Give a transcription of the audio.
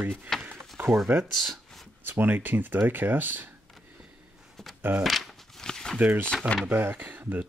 Corvettes. It's 1/18 diecast. There's on the back the